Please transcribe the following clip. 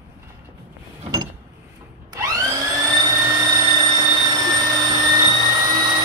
(no speech)